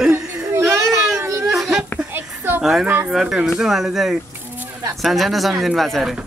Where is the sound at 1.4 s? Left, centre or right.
Centre.